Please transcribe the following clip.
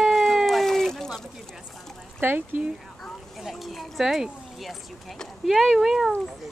I'm in love with your dress, by the way. Thank you. Isn't that cute? Thanks. Yes, you can. Yay, Will.